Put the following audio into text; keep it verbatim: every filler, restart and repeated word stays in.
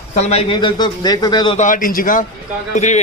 सलमाई में देख, देख सकते हैं दोस्तों आठ इंच का। दूसरी।